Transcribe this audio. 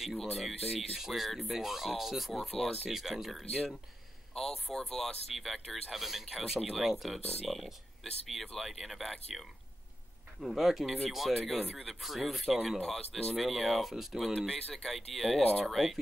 You want to base your basic system for in case it comes up again. All four velocity vectors have a Minkowski length of c, levels. The speed of light in a vacuum. In a vacuum, you could say If you want to go again, through the proof, you can pause this when they're in the office doing but the basic idea OR, is to write